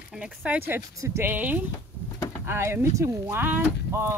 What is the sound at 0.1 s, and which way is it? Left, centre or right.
Speech, centre.